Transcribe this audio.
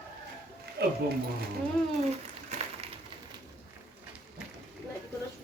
Aba, ma.